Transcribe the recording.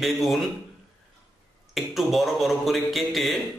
বেগুন একটু বড় বড় করে কেটে।